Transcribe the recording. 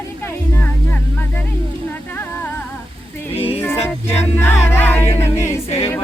జన్మధరించునట. శ్రీ సత్యనారాయణని సేవ.